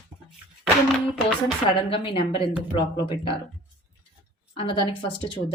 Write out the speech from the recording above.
So మీ person సడన్గా మీ number ఎందుకు బ్లాక్లో పెట్టారు అన్నదానికి ఫస్ట్ చూద్దాం.